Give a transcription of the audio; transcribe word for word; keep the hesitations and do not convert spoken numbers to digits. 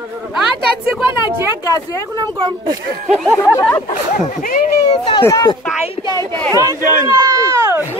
Atatsikwa naJegas yekuno mukoma. Sunshine.